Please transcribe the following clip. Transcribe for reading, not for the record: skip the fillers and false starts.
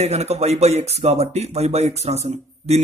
కనుక y by X కాబట్టి y by X రాసాను. దీన్ని.